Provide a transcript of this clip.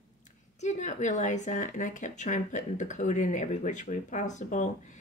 Did not realize that, and I kept trying putting the code in every which way possible.